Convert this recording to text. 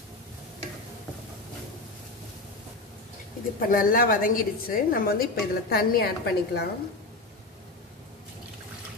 இது இப்போ நல்லா வதங்கிடுச்சு. நம்ம வந்து இப்போ இதில் தண்ணி ஆட் பண்ணிக்கலாம்.